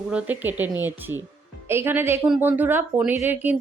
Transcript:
টুকরোতে কেটে নিয়েছি। এইখানে দেখুন বন্ধুরা, পনিরের কিন্তু